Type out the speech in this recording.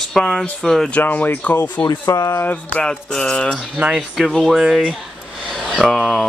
Response for John Wayne Cole 45 about the knife giveaway.